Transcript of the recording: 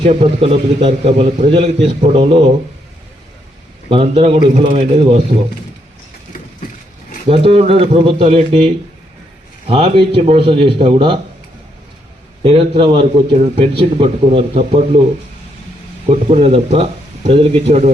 పథకాల అభివృద్ధి కార్యక్రమాలు ప్రజలకు తీసుకోవడంలో మనందరం కూడా విఫలమైనది వాస్తవం. గతంలో ఉన్న ప్రభుత్వాలు ఏంటి, హామీ ఇచ్చి మోసం చేసినా కూడా నిరంతరం వారికి వచ్చే పెన్షన్ పట్టుకున్నారు, తప్పట్లు కొట్టుకున్నారు తప్ప ప్రజలకు ఇచ్చినటువంటి.